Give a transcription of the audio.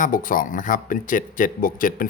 5บวก2นะครับเป็น 7 7บวก7เป็น